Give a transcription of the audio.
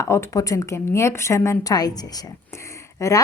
Odpoczynkiem. Nie przemęczajcie się.